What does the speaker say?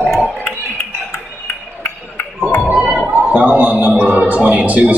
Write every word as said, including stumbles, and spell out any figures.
Foul on number twenty-two.